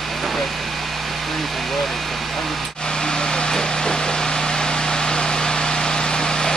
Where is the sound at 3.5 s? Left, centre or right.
Left.